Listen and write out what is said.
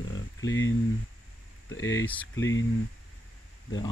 Clean, the air is clean, the